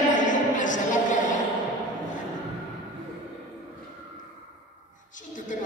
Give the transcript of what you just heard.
Na yo azalaka nani? So tata.